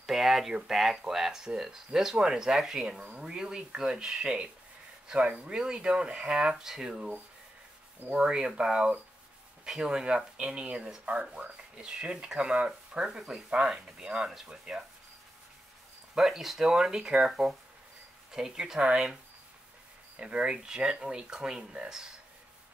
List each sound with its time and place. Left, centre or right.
0.0 s a sound: centre
0.7 s speech: centre
8.1 s speech: centre
16.2 s speech: centre
18.3 s speech: centre
20.2 s speech: right